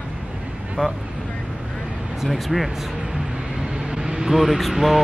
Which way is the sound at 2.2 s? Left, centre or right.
Centre.